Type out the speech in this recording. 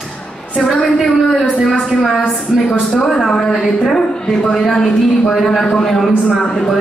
Seguramente uno de los temas que más me costó a la hora de letra, de poder admitir y poder hablar conmigo misma, de poder